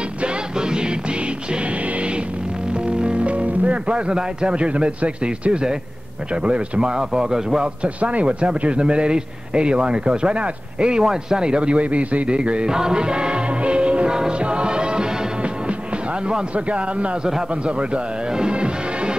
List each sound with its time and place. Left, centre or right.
0.2 s music: right
2.7 s speech: right
7.8 s speech: right
12.4 s speech: right
12.7 s music: centre
16.5 s speech: right
18.3 s music: right